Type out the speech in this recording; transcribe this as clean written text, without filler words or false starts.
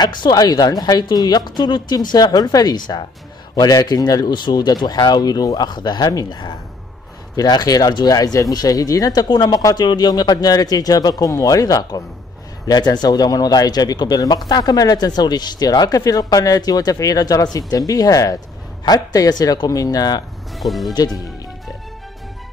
العكس أيضا، حيث يقتل التمساح الفريسة، ولكن الأسود تحاول أخذها منها. في الأخير أرجو يا أعزائي المشاهدين أن تكون مقاطع اليوم قد نالت إعجابكم ورضاكم. لا تنسوا دوما وضع إعجابكم بالمقطع، كما لا تنسوا الاشتراك في القناة وتفعيل جرس التنبيهات حتى يصلكم منا كل جديد.